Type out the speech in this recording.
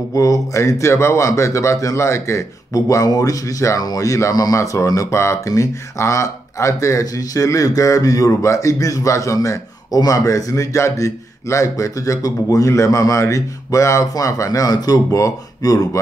Gbogbo ẹ̀yin tí ẹ bá wà níbẹ̀, tẹ́ bá ti ń like, gbogbo àwọn oríṣiríṣi àrùn wọ̀nyí la máa máa sọ̀rọ̀ nípa kínní. Àtẹ ẹ̀sìn ṣe lè gẹ́gẹ́ bí Yorùbá, English version náà ó máa bẹ̀rẹ̀ sí ní jáde láìpẹ́, tó jẹ́ pé gbogbo yín lẹ máa máa rí, bóyá fún àǹfààní àwọn tí ò gbọ́ Yorùbá.